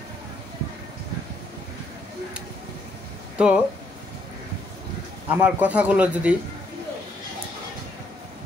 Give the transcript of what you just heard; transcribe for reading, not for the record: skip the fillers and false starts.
তো আমার কথাগুলো যদি